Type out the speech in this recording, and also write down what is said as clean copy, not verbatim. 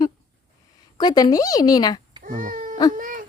กล้วยตานีนี่นะ แม่นบ่